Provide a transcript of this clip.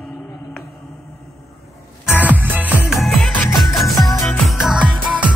(no speech)